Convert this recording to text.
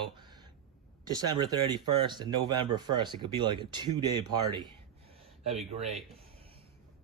December 31st and November 1st. It could be like a 2-day party. That'd be great.